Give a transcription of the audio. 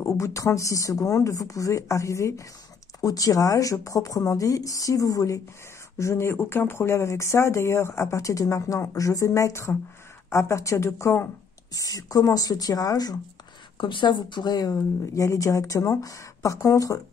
Au bout de 36 secondes, vous pouvez arriver au tirage proprement dit, si vous voulez. Je n'ai aucun problème avec ça. D'ailleurs, à partir de maintenant, je vais mettre à partir de quand commence le tirage. Comme ça, vous pourrez y aller directement. Par contre,